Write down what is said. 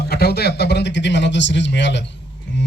आठवतंय आतापर्यंत किती man of the series मिळाल्यात?